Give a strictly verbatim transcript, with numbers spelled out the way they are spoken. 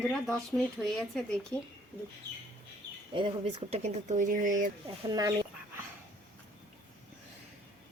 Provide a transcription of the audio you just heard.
বন্ধুরা, দশ মিনিট হয়ে গেছে, দেখি। এই দেখো, বিস্কুটটা কিন্তু তৈরি হয়ে গেছে। এখন নামি। বাবা।